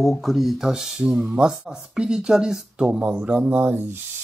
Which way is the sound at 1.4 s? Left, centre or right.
Centre.